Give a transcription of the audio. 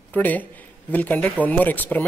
Today we will conduct one more experiment.